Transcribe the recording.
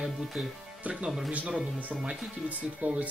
бути трек-номер в міжнародному форматі, який відслідковується.